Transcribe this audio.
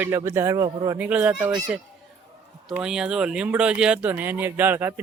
એટલે બધા હરવા ફરવા નીકળી જતા હોય છે. તો અહીંયા જો લીમડો જે હતો ને એની એક ડાળ કાપી.